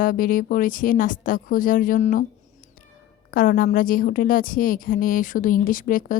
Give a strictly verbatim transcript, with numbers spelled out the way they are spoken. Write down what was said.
বেরিয়ে পড়েছি নাস্তা খোঁজার জন্য, কারণ আমরা যে হোটেলে আছি এখানে শুধু ইংলিশ ব্রেকফাস্ট।